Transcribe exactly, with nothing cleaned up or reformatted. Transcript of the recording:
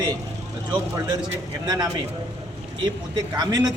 Job holder છે, એમના નામે એ પોતે કામે નથી.